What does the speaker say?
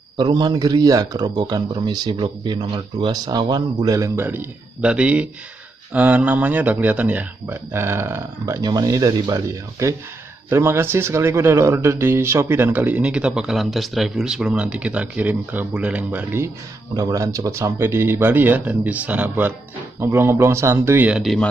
Perumahan Geria, Kerobokan Permisi Blok B nomor 2, Sawan, Buleleng, Bali. Dari namanya udah kelihatan ya, Mbak Nyoman ini dari Bali ya. Oke. Terima kasih sekali lagi udah order di Shopee, dan kali ini kita bakalan test drive dulu sebelum nanti kita kirim ke Buleleng, Bali. Mudah-mudahan cepat sampai di Bali ya, dan bisa buat ngobrol-ngobrol santuy ya di